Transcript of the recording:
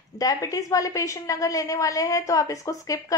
Diabetes वाले patient अगर लेने वाले हैं तो आप इसको स्किप कर।